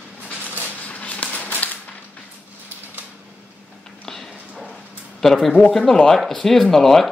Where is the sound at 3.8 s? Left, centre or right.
Centre.